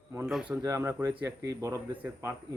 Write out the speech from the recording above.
মণ্ডপ সজ্জা আমরা করেছি একটি বরফ দেশের পার্ক।